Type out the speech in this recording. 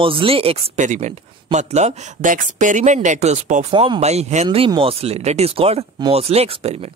Moseley experiment. मतलब the experiment that was performed by Henry Moseley, that is called Moseley experiment.